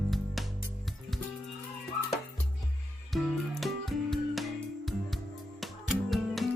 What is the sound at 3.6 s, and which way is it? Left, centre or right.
Music, centre.